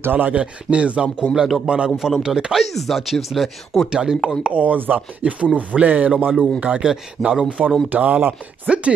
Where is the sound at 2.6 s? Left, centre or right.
Centre.